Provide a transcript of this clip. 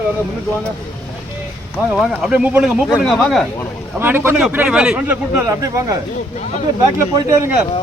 வாங்க, முன்னுக்கு வாங்க, வாங்க வாங்க. அப்படியே மூவ் பண்ணுங்க, மூவ் பண்ணுங்க, வாங்க. அப்படியே மூவ் பண்ணுங்க. பின்னாடி வழி. ஃப்ரண்ட்ல கூட்டிட்டு அப்படியே வாங்க. அப்படியே பேக்ல போயிட்டே இருங்க.